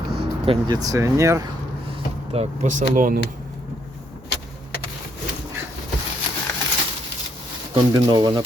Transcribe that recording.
Кондиціонер. Так, по салону. Комбінована.